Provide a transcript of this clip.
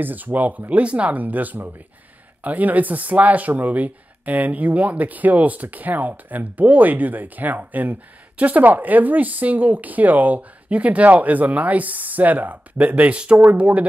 Its welcome, at least not in this movie. You know, it's a slasher movie, and you want the kills to count, and boy, do they count. And just about every single kill, you can tell, is a nice setup. They storyboarded